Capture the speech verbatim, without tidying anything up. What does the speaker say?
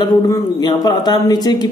Root में यहाँ पर आता है नीचे कि।